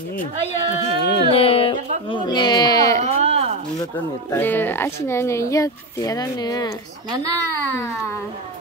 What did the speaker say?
Nè nè, anh chị này nè, giờ tiền đó nè. Nè nè.